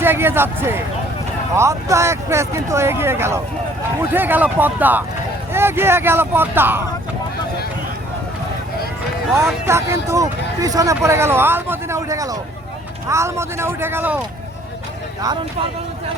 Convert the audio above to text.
এগিয়ে যাচ্ছে পদ্মা এক্সপ্রেস, কিন্তু এগিয়ে গেল, উঠে গেল পদ্মা, এগিয়ে গেল পদ্মা। পদ্মা কিন্তু পিছনে পড়ে গেল, আলমদিনা উঠে গেল, আলমদিনা উঠে গেল। দারুণ পারফরমেন্স।